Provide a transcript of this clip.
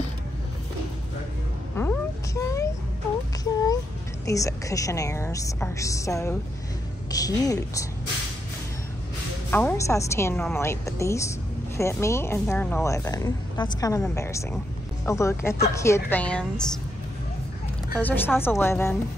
Okay, okay. These Cushionaires are so cute. I wear a size 10 normally, but these fit me and they're an 11. That's kind of embarrassing. A look at the kid Vans. Those are size 11.